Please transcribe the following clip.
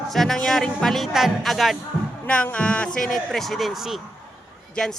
Sa nangyaring palitan agad ng Senate Presidency diyan.